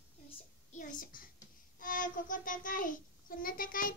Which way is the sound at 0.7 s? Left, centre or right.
Left.